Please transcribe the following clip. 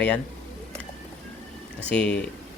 Yan. Kasi.